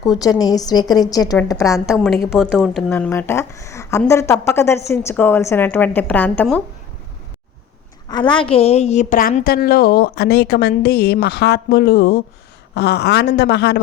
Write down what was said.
కూర్చొని స్వీకరించేటువంటి ప్రాంతం మునిగిపోతూ ఉంటుందన్నమాట. అందరూ తప్పక దర్శించుకోవాల్సినటువంటి ప్రాంతము. అలాగే ఈ ప్రాంతంలో అనేక మంది మహాత్ములు ఆనంద.